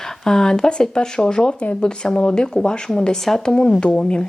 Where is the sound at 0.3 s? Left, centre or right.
Centre.